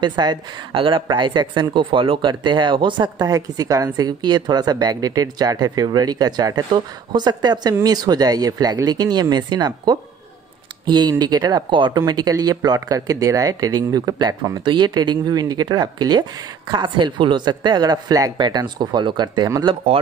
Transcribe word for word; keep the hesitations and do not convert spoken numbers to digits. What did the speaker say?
पे शायद अगर आप प्राइस एक्शन को फॉलो करते हैं, हो सकता है किसी कारण से, क्योंकि ये थोड़ा सा बैकडेटेड चार्ट है, फरवरी का चार्ट है, तो हो सकता है आपसे मिस हो जाए ये फ्लैग, लेकिन ये मशीन आपको, ये इंडिकेटर आपको ऑटोमेटिकली ये प्लॉट करके दे रहा है ट्रेडिंग व्यू के प्लेटफॉर्म में। तो ये trading view indicator आपके लिए खास हेल्पफुल हो सकता है अगर आप फ्लैग पैटर्न्स को फॉलो करते हैं, मतलब।